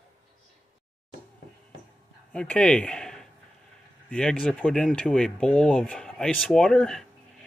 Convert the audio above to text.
Okay, the eggs are put into a bowl of ice water.